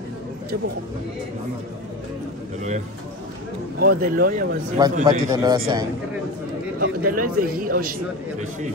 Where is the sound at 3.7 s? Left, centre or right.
Right.